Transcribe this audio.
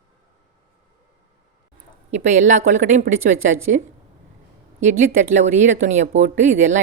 இப்போ எல்லா கொழுக்கட்டையும் பிடிச்சி வச்சாச்சு. இட்லி தட்டில் ஒரு ஈர துணியை போட்டு இதெல்லாம்.